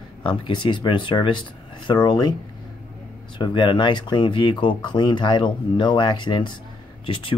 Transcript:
You can see it's been serviced thoroughly. So we've got a nice clean vehicle, clean title, no accidents, just two